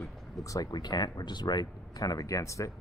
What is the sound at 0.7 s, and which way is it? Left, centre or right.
Speech, left.